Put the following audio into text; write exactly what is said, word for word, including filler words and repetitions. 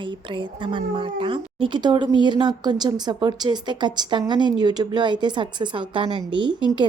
ఈ ప్రయత్నం అన్నమాట. దీనికి తోడు మీరు నాకు కొంచెం సపోర్ట్ చేస్తే ఖచ్చితంగా నేను యూట్యూబ్లో అయితే సక్సెస్ అవుతానండి. ఇంకే.